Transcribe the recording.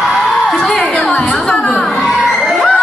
그때 기억나요? 분.